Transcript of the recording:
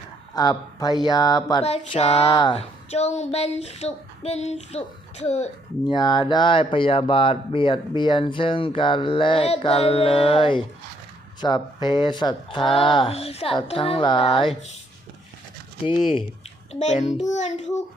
อัพยาปัชฌา จงเป็นสุขเป็นสุขเถิด อย่าได้พยาบาทเบียดเบียนซึ่งกันและกันเลย สัพเพสัตตา สัตว์ทั้งหลาย ที่ เป็นเพื่อนทุกข์